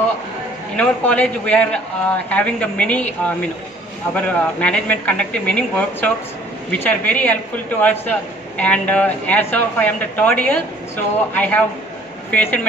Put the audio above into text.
In our college, we are having the many, I mean, our management conducting many workshops which are very helpful to us. And as of I am the third year, so I have faced.